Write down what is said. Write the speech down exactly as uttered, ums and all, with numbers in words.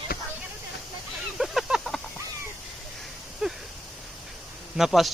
నా ఫస్ట్.